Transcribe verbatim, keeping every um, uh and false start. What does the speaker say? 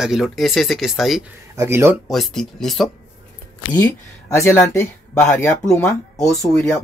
Aguilón es ese que está ahí, aguilón o stick, ¿listo? Y hacia adelante bajaría pluma o subiría.